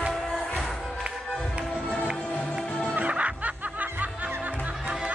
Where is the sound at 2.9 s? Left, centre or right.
Right.